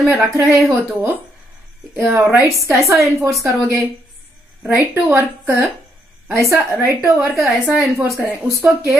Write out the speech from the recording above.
में रख रहे हो तो राइट्स कैसा एनफोर्स करोगे? Right to work ऐसा एनफोर्स करें उसको।